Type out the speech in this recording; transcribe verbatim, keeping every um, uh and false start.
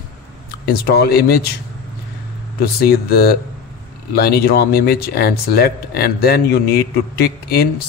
Install image to see the Lineage ROM image and select, and then you need to tick in.